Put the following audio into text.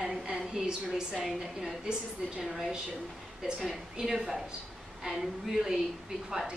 And he's really saying that, you know, this is the generation that's going to innovate and really be quite